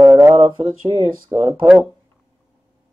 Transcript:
Auto for the Chiefs, going to Pope.